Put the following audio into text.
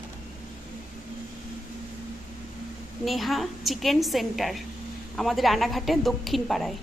Neha chicken centre, আমাদের রানাঘাটের দক্ষিণ পাড়ায়।